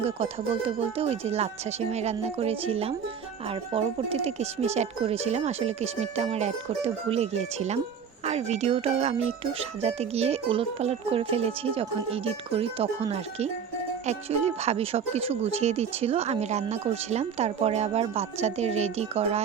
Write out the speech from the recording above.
কথা বলতে বলতে ওই যে লাচ্ছা সেমাই রান্না করেছিলাম, আর পরবর্তীতে কিশমিশ অ্যাড করেছিলাম। আসলে কিশমিশটা আমার অ্যাড করতে ভুলে গিয়েছিলাম। আর ভিডিওটাও আমি একটু সাজাতে গিয়ে উলট পালট করে ফেলেছি যখন এডিট করি তখন আর কি। অ্যাকচুয়ালি ভাবি সব কিছু গুছিয়ে দিচ্ছিল, আমি রান্না করছিলাম। তারপরে আবার বাচ্চাদের রেডি করা।